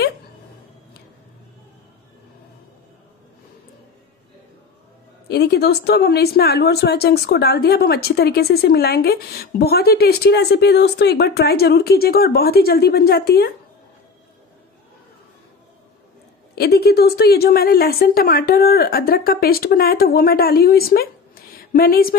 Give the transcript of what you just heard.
ये देखिए दोस्तों, अब हमने इसमें आलू और सोया चंक्स को डाल दिया। अब हम अच्छे तरीके से इसे मिलाएंगे। बहुत ही टेस्टी रेसिपी है दोस्तों, एक बार ट्राई जरूर कीजिएगा और बहुत ही जल्दी बन जाती है। ये देखिए दोस्तों, ये जो मैंने लहसुन, टमाटर और अदरक का पेस्ट बनाया था वो मैं डाली हूँ इसमें। मैंने इसमें